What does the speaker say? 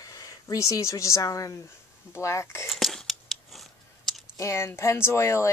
Reese's, which is out in black, and Pennzoil